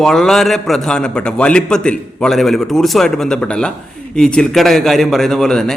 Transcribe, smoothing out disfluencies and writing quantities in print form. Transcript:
വളരെ പ്രധാനപ്പെട്ട, വലിപ്പത്തിൽ വളരെ വലിപ്പം, ടൂറിസവുമായിട്ട് ബന്ധപ്പെട്ടല്ല, ഈ ചിൽക്കയുടെ കാര്യം പറയുന്ന പോലെ തന്നെ.